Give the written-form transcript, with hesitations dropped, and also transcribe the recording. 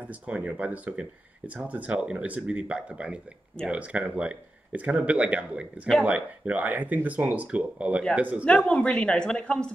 This coin, buy this token. It's hard to tell, is it really backed up by anything? You know, it's kind of like, it's kind of a bit like gambling. It's kind of like, I think this one looks cool, or like this is cool. No one really knows. When it comes to